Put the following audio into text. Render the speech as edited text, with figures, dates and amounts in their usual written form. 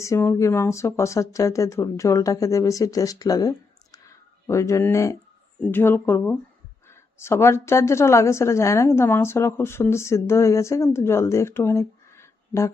দেশি মুরগির মাংস কষার চাইতে ঝোলটা খেতে বেশি টেস্ট লাগে, ওই জন্যে ঝোল করব। সবার যার যেটা লাগে সেটা যায় না, কিন্তু মাংসটা খুব সুন্দর সিদ্ধ হয়ে গেছে, কিন্তু জল দিয়ে একটুখানি ঢাকা।